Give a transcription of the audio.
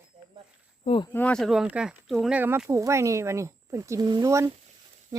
โอ้ งัวสะดวงกะจูงได้ก็มาผูกไว้นี่บัดนี้ เพิ่นกินล้วน